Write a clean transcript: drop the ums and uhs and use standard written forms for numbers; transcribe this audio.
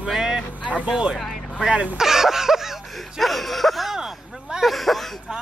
Man, our boy. I forgot his. Chill, Tom, relax, Uncle Tom.